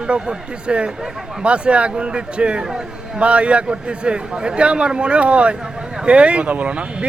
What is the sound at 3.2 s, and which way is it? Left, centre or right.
Speech, right.